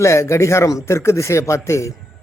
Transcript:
கடிகாரம் தெற்கு திசையை பார்த்து.